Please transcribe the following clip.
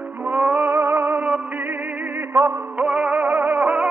Ma ti.